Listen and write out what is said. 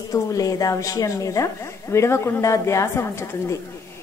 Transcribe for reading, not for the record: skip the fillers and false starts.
వస్తువు లేదా విషయం మీద విడవకుండా ధ్యాస ఉంచుతుంది.